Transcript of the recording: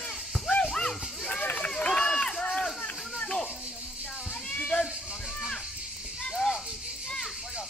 Go.